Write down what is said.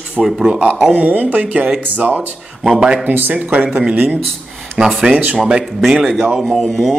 Foi pro a All Mountain, que é a Exalt, uma bike com 140 mm na frente, uma bike bem legal, uma All